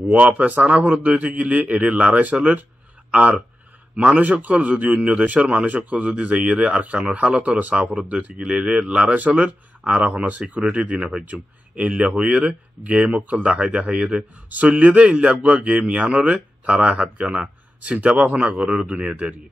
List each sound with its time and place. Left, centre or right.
0.1 s a man's voice: right
4.2 s a man's voice: right